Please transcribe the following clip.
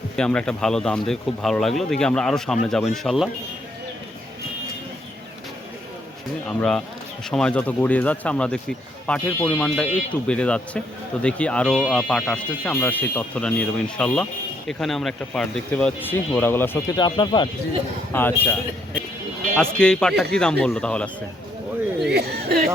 আমরা একটা ভালো দাম দিয়ে খুব ভালো লাগলো। দেখি আমরা আরও সামনে যাবো ইনশাল্লাহ। আমরা সময় যত গড়িয়ে যাচ্ছে আমরা দেখছি পাটের পরিমাণটা একটু বেড়ে যাচ্ছে। তো দেখি আরও পাট আসতেছে, আমরা সেই তথ্যটা নিয়ে দেবো ইনশাল্লাহ। এখানে আমরা একটা পাট দেখতে পাচ্ছি, গোড়াগোলা সত্যি এটা আপনার পাট? আচ্ছা, আজকে এই পাটটা কি দাম বললো তাহলে আজকে?